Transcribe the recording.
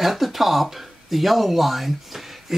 At the top, the yellow line